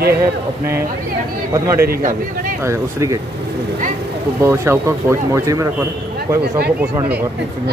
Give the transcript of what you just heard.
ये है अपने पद्मा डेयरी के आगे। अच्छा, उसरी गेट। तो शव का मोर्चरी में रखवा रहे? कोई शव को पोस्टमार्टम।